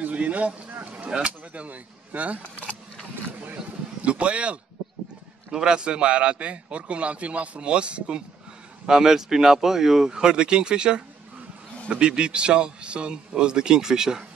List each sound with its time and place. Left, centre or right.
0.0 s a sound: right
0.9 s speech: right
4.0 s speech: right
5.5 s a man's voice: centre
8.8 s a man's voice: centre